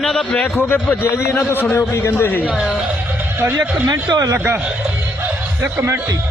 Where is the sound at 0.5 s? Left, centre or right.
Left.